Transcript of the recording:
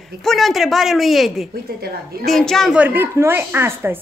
Pune o întrebare lui Edi. Uite-te la Din ce am vorbit noi astăzi.